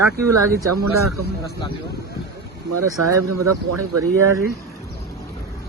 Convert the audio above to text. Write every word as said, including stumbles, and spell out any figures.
આ કેવું લાગી ચામુંડા? સરસ લાગ્યો. મારા સાહેબ ને બધા પોણી ભરી રહ્યા છે.